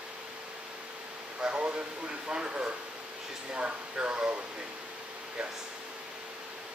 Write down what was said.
If I hold the food in front of her, she's more parallel with me. Yes.